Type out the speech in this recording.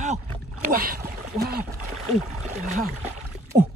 Wow. Wow. Oh, wow. Oh.